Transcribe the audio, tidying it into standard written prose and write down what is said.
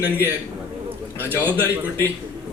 ನನಗೆ ಜವಾಬ್ದಾರಿ ಕೊಟ್ಟು.